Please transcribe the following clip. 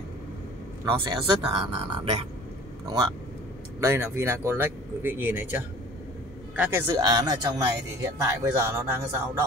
Nó sẽ rất là đẹp, đúng không ạ? Đây là Vinaconex, quý vị nhìn thấy chưa? Các cái dự án ở trong này thì hiện tại bây giờ nó đang dao động.